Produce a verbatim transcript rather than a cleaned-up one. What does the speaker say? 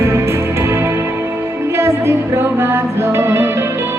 Gwiazdy prowadzą.